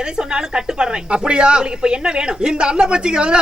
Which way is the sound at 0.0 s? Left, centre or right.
Right.